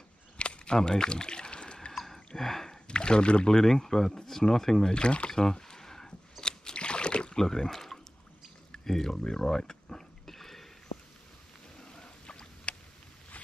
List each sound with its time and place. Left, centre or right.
0.4 s a sound: left
0.7 s speech: left
1.9 s a sound: centre
2.9 s speech: left
3.6 s speech: centre
4.9 s speech: left
5.3 s rowboat: left
6.4 s rowboat: left
7.3 s speech: centre
9.2 s a sound: left
12.3 s boat: left